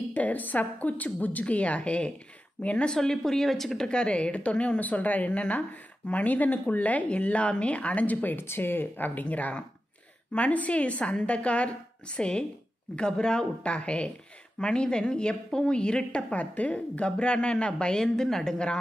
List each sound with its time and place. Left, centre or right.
0.1 s a woman's voice: left
2.9 s a woman's voice: centre; by 8.4 s left
8.4 s a woman's voice: left; by 18.8 s centre